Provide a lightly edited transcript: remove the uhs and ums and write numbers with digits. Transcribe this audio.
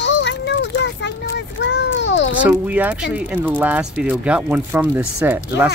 Oh, I know. Yes, I know as well. So we actually, in the last video, got one from this set. The last